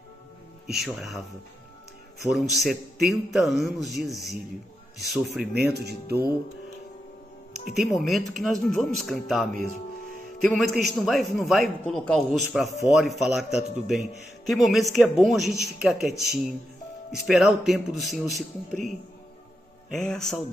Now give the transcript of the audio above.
E chorava. Foram 70 anos de exílio, de sofrimento, de dor. E tem momento que nós não vamos cantar mesmo. Tem momento que a gente não vai colocar o rosto para fora e falar que está tudo bem. Tem momentos que é bom a gente ficar quietinho, esperar o tempo do Senhor se cumprir. É a saudade.